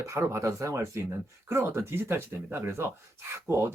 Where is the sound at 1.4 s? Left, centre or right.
Right.